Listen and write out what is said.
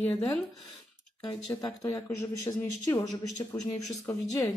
1. Czekajcie, tak to jakoś, żeby się zmieściło, żebyście później wszystko widzieli.